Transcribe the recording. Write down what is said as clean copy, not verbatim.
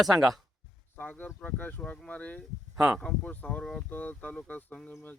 सांगा. सागर प्रकाश वाघमारे. कंपोस्ट सावरगाव, तालुका संगमनेर.